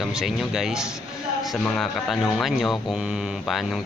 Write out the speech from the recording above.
Sa inyo guys sa mga katanungan nyo kung paano.